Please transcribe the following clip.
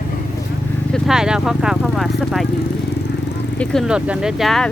สุดท้ายแล้วขอกล่าวคำว่าสบายดี ที่ขึ้นรถกันเด้อจ้า.